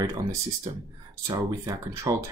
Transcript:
On the system. So with our control